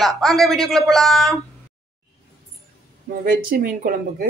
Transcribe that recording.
வாங்க வீடியோக்குள்ளே போகலாம். வெஜ்ஜு மீன் குழம்புக்கு.